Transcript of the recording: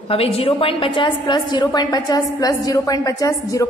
હવે 0.50 plus 0.50 plus 0.50, 0.